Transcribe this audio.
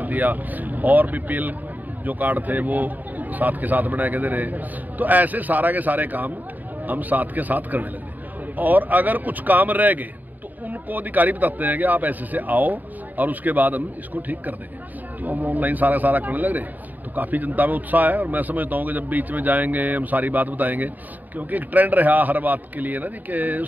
दिया और बीपीएल जो कार्ड थे वो साथ के साथ बना के दे रहे। तो ऐसे सारा के सारे काम हम साथ के साथ करने लगे और अगर कुछ काम रह गए तो उनको अधिकारी बताते हैं कि आप ऐसे से आओ और उसके बाद हम इसको ठीक कर देंगे। तो हम ऑनलाइन सारा सारा करने लग रहे, तो काफ़ी जनता में उत्साह है। और मैं समझता हूँ कि जब बीच में जाएंगे हम सारी बात बताएंगे, क्योंकि एक ट्रेंड रहा हर बात के लिए ना जी कि।